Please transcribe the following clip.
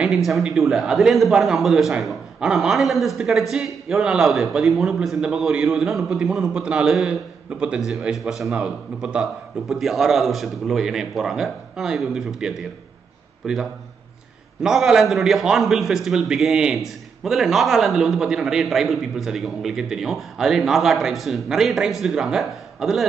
1972ல. அதுலேருந்து பாருங்க 50 வருஷம் ஆயிருக்கும். ஆனால் மாநில அந்தஸ்து கிடைச்சி எவ்வளோ நாள் ஆகுது? 13 ப்ளஸ் இந்த பக்கம் ஒரு 20னா 33, 34, 35 வருஷம் தான் ஆகுது. 36வது வருஷத்துக்குள்ள இணைய போகிறாங்க. ஆனால் இது வந்து 50th year. புரியுதா? நாகாலாந்தினுடைய ஹார்ன்பில் ஃபெஸ்டிவல் பிகேன்ஸ். முதல்ல நாகாலாந்தில் வந்து பார்த்தீங்கன்னா நிறைய ட்ரைபல் பீப்புள்ஸ் அதிகம், உங்களுக்கே தெரியும். அதிலே நாகா ட்ரைப்ஸ் நிறைய ட்ரைப்ஸ் இருக்கிறாங்க. அதில்